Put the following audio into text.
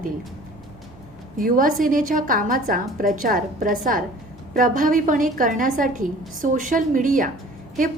युवा सेनेच्या कामाचा प्रचार प्रसार प्रभावीपणे करण्यासाठी सोशल मीडिया हे.